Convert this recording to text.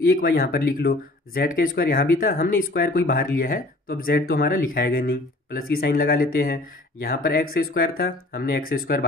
एक y यहाँ पर लिख लो, z का स्क्वायर यहाँ भी था, हमने स्क्वायर को ही बाहर लिया है तो अब z तो हमारा लिखाएगा नहीं, प्लस की साइन लगा लेते हैं। यहाँ पर x का स्क्वायर था, हमने x square.